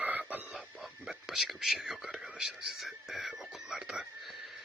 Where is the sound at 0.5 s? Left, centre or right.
Centre.